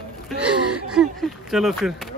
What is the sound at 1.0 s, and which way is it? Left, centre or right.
Speech, centre.